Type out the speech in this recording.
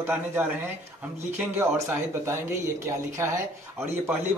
बताने जा रहे हैं, हम लिखेंगे और शाहिद बताएंगे ये क्या लिखा है। और ये पहली।